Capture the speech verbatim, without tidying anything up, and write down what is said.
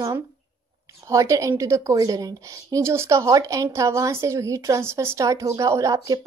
From hotter end to the colder end, यानी जो उसका हॉट एंड था, वहाँ से जो heat transfer start होगा और आपके।